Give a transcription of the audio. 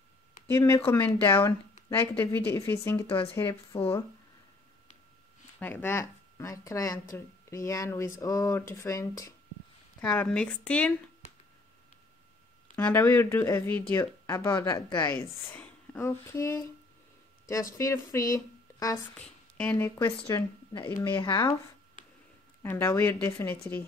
Give me a comment down, like the video if you think it was helpful. Like that, my client Rianne with all different color mixed in, and I will do a video about that, guys. Okay, just feel free to ask any question that you may have, and I will definitely.